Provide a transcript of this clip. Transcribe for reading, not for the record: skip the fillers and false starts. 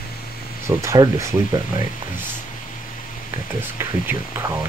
So it's hard to sleep at night because I got this creature crawling.